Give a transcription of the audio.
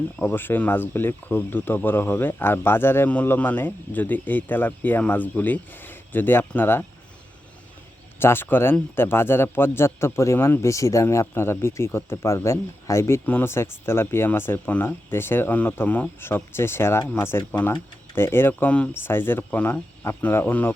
অবশ্যই মাছগুলি খুব দ্রুত বড় হবে। আর বাজারে মূল্যমানে যদি এই তেলাপিয়া মাছগুলি যদি আপনারা চাষ করেন, তা বাজারে পর্যাপ্ত পরিমাণ বেশি দামে আপনারা বিক্রি করতে পারবেন। Hybrid monosex tilapia মাছের পোনা দেশের অন্যতম সবচেয়ে সেরা মাছের পোনা। তো এরকম সাইজের পোনা আপনারা অন্য